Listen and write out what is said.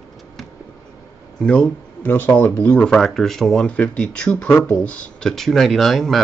No solid blue refractors to 150. Two purples to 299. Matt